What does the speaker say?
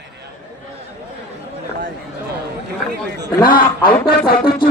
నా అవుటర్ సతొచ్చి.